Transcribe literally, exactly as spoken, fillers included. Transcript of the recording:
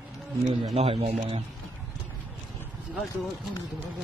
Ni na hoi mo mo ya.